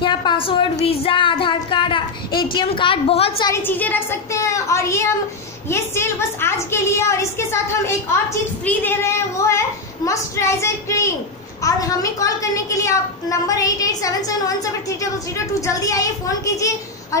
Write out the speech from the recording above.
यहाँ password, visa, Aadhaar card, ATM card, बहुत सारी चीज़ें रख सकते हैं। और ये सेल बस आज के लिए है। और इसके साथ हम एक और चीज़ फ्री दे रहे हैं, वो है मॉइस्चराइजर क्रीम। और हमें कॉल करने के लिए आप नंबर 8877173002, जल्दी आइए, फ़ोन कीजिए। और।